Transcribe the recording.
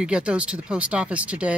Get those to the post office today.